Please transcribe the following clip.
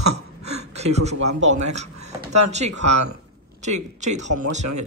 可以说是完爆奶卡。但这套模型也。